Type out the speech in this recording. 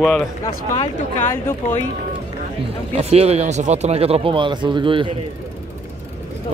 Uguale. L'asfalto caldo poi. La fiera che non si è fatto neanche troppo male, te lo dico io.